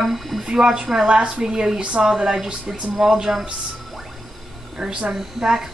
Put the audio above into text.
If you watched my last video, you saw that I just did some wall jumps, or some back.